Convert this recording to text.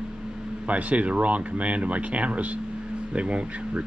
If I say the wrong command to my cameras, they won't